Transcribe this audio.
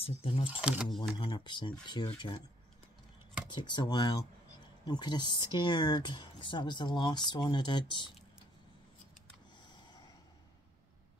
So they're not totally 100% cured yet. It takes a while. I'm kind of scared because that was the last one I did.